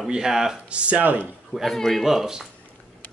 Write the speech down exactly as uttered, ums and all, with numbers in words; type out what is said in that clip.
We have Sally, who everybody loves.